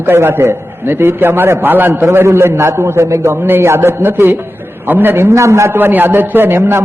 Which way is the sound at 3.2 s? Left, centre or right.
Right.